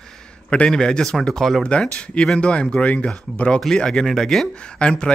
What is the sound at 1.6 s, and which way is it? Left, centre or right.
Speech, centre.